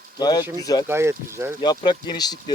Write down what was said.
Gelişim Gayet güzel. Gayet güzel. Yaprak genişlikleri.